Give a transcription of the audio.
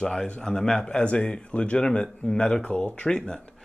On the map as a legitimate medical treatment.